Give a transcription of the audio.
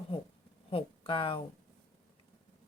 96 69